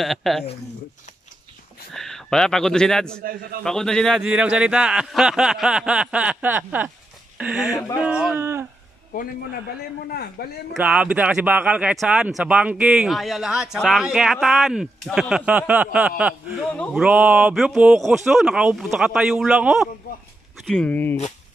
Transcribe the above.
Wala, pagod na si Nads. Pagod na si Nads, hindi na magsalita. Kunin mo na, bali mo na, bali mo na. Grabe talaga si Bakal kahit saan. Sa banking. Kaya lahat. Sa angkatan. Grabe, oh, focus oh. Nakaupo, nakatayo lang oh. Ting.